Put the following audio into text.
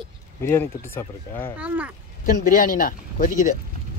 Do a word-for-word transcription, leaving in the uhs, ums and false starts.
பிரியாணி தொட்டு சாப்பிட்ருக்கா? ஆமா. சிக்கன் பிரியாணிண்ணா கொதிக்குது.